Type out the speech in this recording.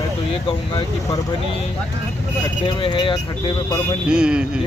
मैं तो ये कहूँगा कि परभनी खड्डे में है या खड्डे में परभनी, ये।